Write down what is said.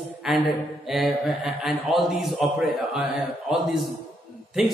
and all these things.